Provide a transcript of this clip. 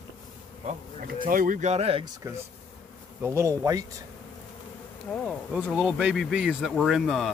Well, I can tell you we've got eggs because the little white, those are little baby bees that were in the